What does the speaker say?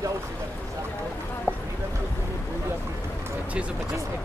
650।